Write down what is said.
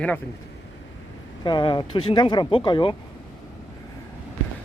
해놨습니다. 자, 투신 장소를 한번 볼까요?